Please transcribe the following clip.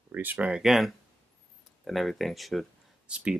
Respring again, then everything should speed